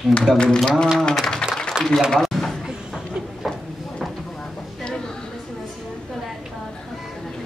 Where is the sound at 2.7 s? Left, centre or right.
Centre.